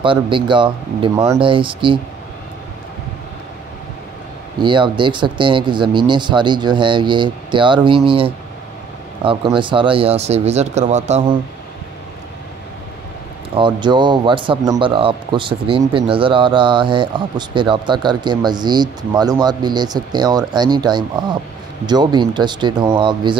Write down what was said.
पर बिग्गा डिमांड है इसकी। ये आप देख सकते हैं कि ज़मीनें सारी जो हैं ये तैयार हुई हुई हैं। आपको मैं सारा यहाँ से विज़िट करवाता हूँ और जो व्हाट्सअप नंबर आपको स्क्रीन पे नज़र आ रहा है आप उस पर राब्ता करके मज़ीद मालूमात भी ले सकते हैं और एनी टाइम आप जो भी इंटरेस्टेड हों आप विज़िट।